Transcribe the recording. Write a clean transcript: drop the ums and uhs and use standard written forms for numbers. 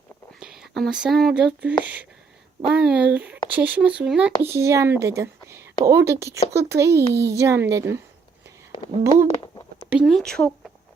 Ama sen orada düş, ben çeşme suyundan içeceğim dedin. Ve oradaki çikolatayı yiyeceğim dedin. Bu beni çok